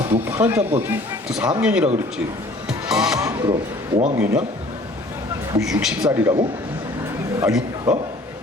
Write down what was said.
너 파란 잠바 너 4학년이라 그랬지? 그럼 5학년이야? 뭐 60살이라고? 아, 6, 어?